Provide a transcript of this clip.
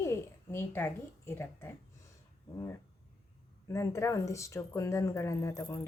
ನೀಟಾಗಿ ಇರುತ್ತೆ. ನಂತರ ಒಂದಿಷ್ಟು ಕುಂದನ್ಗಳನ್ನು ತಗೊಂಡು.